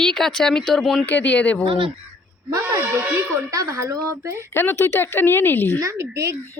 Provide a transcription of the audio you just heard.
ঠিক আছে, আমি তোর বোনকে দিয়ে দেবো। মামা, দেখি কোনটা ভালো হবে। কেন, তুই তো একটা নিয়ে নিলি। না, আমি দেখবো।